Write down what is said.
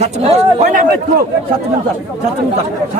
750, 750, 750।